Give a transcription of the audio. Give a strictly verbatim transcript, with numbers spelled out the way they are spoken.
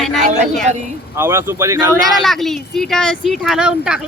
नाही खाल्ल्या. आवळा सुपारी खाल्ला. नवऱ्याला लागली सीट, सीट हलवून टाकलं.